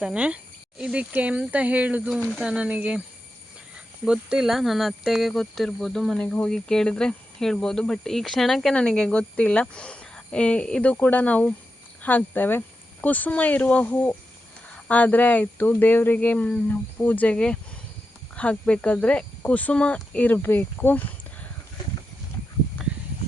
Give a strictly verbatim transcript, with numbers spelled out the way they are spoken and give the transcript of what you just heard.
ತಾನೆ. ಇದಕ್ಕೆ ಎಂತ ಹೇಳುದು ಅಂತ ನನಗೆ ಗೊತ್ತಿಲ್ಲ, ನನ್ನ ಅತ್ತೆಗೆ ಗೊತ್ತಿರ್ಬೋದು, ಮನೆಗೆ ಹೋಗಿ ಕೇಳಿದರೆ ಹೇಳ್ಬೋದು. ಬಟ್ ಈ ಕ್ಷಣಕ್ಕೆ ನನಗೆ ಗೊತ್ತಿಲ್ಲ. ಇದು ಕೂಡ ನಾವು ಹಾಕ್ತೇವೆ. ಕುಸುಮ ಇರುವ ಹೂ ಆದರೆ ಆಯಿತು, ದೇವರಿಗೆ ಪೂಜೆಗೆ ಹಾಕಬೇಕಾದ್ರೆ ಕುಸುಮ ಇರಬೇಕು.